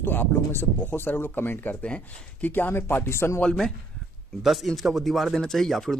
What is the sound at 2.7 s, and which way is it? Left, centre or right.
Speech, left.